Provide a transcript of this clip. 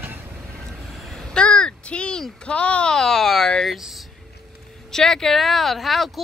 13 cars. Check it out. How cool.